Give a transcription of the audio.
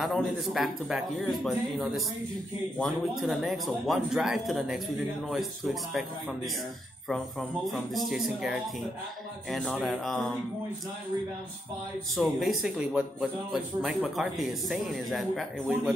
Not only this back-to-back years, but you know, this one week to the next or one drive to the next. We didn't know what to expect from this from this Jason Garrett team and all that. So basically, what Mike McCarthy is saying is that what